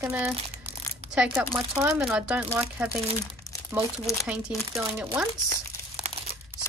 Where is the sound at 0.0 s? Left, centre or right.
Centre.